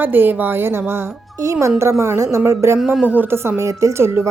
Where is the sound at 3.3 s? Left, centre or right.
Right.